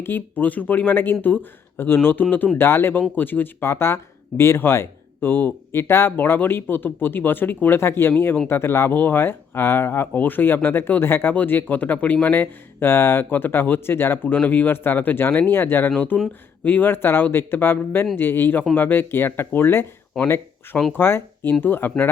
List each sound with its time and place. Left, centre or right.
0.0 s speech: left
20.9 s speech: left